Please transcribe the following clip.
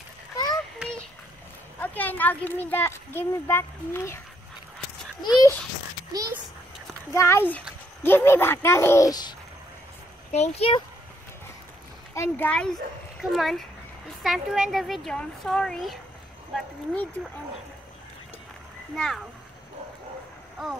Help me. Okay, now give me back the leash. Please, guys, give me back the leash. Thank you. And guys, come on. It's time to end the video. I'm sorry, but we need to end it now. Oh.